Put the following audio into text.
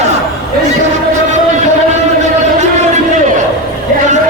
এই।